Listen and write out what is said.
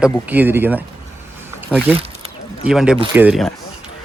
Book ചെയ്തിരിക്കുന്നത്. നോക്കി, ഈ വണ്ടിയെ ബുക്ക് ചെയ്തിരിക്കണേ.